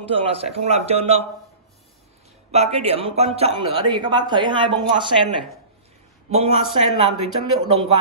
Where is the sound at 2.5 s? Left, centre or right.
Centre.